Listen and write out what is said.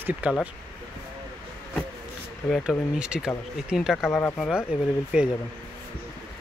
Biscuit colour, তবে একটা হবে মিষ্টি কালার। এই তিনটা কালার আপনারা অ্যাভেলেবেল পেয়ে যাবেন।